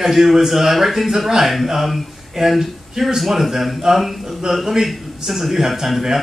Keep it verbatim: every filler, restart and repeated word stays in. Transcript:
I do is uh, I write things that rhyme, um, and here's one of them. Um, the, let me, since I do have time to vamp,